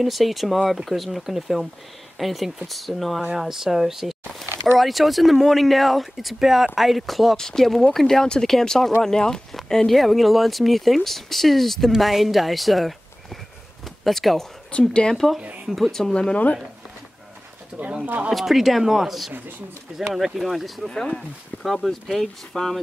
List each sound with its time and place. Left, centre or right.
0.0 s speech: centre
7.3 s speech: centre
14.0 s speech: centre
14.7 s a woman's voice: left
18.3 s speech: centre
19.9 s speech: centre
20.3 s speech: centre